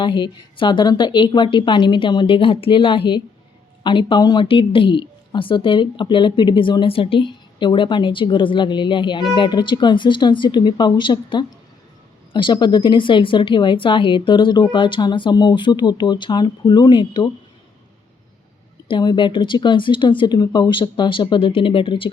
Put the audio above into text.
आहे. साधारणतः 1 वाटी पाणी मी त्यामध्ये घातलेलं आहे आणि पाऊण वाटी दही, असं ते आपल्याला पीठ भिजवण्यासाठी एवढ्या पाण्याची गरज लागलेली आहे. आणि बॅटरची कन्सिस्टन्सी तुम्ही पाहू शकता. अशा पद्धतीने सैलसर ठेवायचं आहे तरच ढोकळा छान असा मऊसूत होतो, छान फुलून येतो. त्यामुळे बॅटरची कन्सिस्टन्सी तुम्ही पाहू शकता. अशा पद्धतीने बॅटरची.